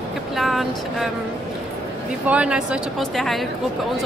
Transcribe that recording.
Geplant. Wir wollen als Deutsche Post DHL Gruppe unsere